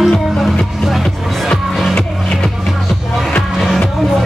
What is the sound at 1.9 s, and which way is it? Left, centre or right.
Music, left.